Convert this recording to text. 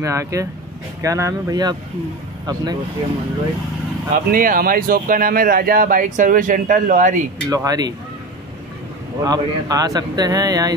में आके। क्या नाम है भैया आप अपने? अपनी हमारी शॉप का नाम है Raja bike service centre Lohari. Lohari. आप आ सकते हैं यहाँ।